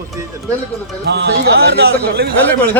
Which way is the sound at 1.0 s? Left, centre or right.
Right.